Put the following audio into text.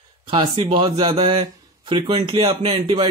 खांसी बहुत ज्यादा है, फ्रिक्वेंटली आपने एंटीबायोटिक।